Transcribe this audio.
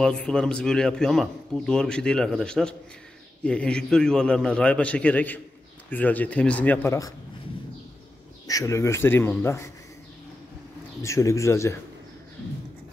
Bazı ustalarımız böyle yapıyor ama bu doğru bir şey değil arkadaşlar. Enjektör yuvalarına rayba çekerek güzelce temizliğini yaparak şöyle göstereyim onu da. Şöyle güzelce.